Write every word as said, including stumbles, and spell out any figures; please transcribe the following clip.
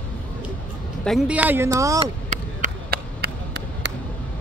定啲啊，元朗！